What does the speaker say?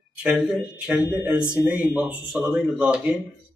Kendi elsine-i mahsusalarıyla dahi.